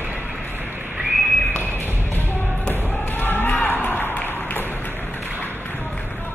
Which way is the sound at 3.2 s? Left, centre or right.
Left.